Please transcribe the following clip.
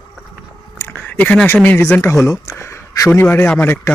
এখানে আসার মেইন রিজনটা হলো শনিবারে আমার একটা